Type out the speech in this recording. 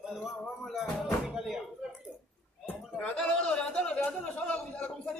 Bueno, vamos a la fiscalía. Levantalo, gordo, levantalo, levantalo, levantalo a la comisaría.